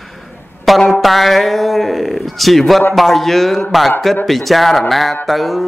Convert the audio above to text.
ប៉ុន្តែជីវិតរបស់យើងបើគិតពិចារណាទៅ។